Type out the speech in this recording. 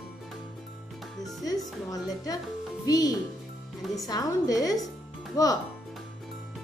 This is small letter V and the sound is V.